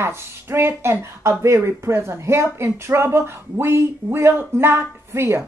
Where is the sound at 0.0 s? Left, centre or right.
Right.